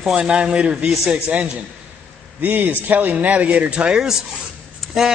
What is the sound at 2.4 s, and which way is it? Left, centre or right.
A man's voice, right.